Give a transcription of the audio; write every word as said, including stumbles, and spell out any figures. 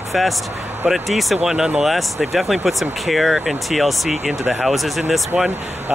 Fest, but a decent one nonetheless. They've definitely put some care and T L C into the houses in this one.